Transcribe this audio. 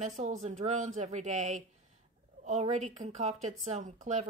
Missiles and drones every day, already concocted some clever